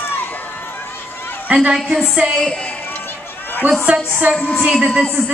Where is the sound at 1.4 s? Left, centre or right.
Right.